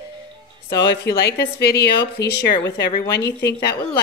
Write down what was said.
So if you like this video, please share it with everyone you think that would like.